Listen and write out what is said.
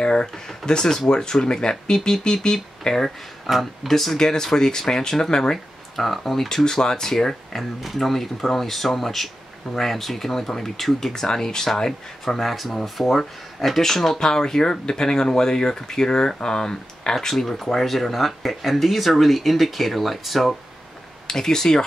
Error. This is what's really making that beep, beep, beep, beep error. This again is for the expansion of memory. Only 2 slots here, and normally you can put only so much RAM, so you can only put maybe 2 gigs on each side for a maximum of 4. Additional power here, depending on whether your computer actually requires it or not. And these are really indicator lights. So if you see your